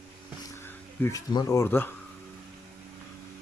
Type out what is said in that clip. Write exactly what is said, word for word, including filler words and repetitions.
Büyük ihtimal orada.